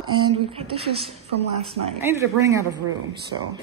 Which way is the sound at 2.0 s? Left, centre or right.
Centre.